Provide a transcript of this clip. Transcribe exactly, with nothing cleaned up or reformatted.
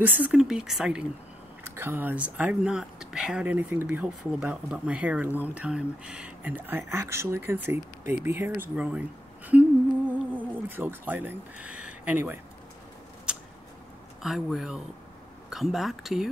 This is gonna be exciting because I've not had anything to be hopeful about about my hair in a long time, and I actually can see baby hairs growing. It's so exciting. Anyway, I will come back to you.